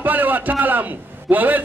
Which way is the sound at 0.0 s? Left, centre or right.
Right.